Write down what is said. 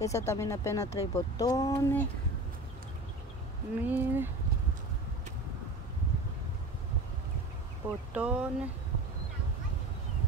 Esa también apenas trae botones. Mire. Botones.